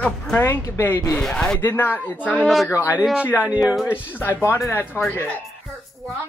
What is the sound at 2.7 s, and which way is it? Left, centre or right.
Speech, left.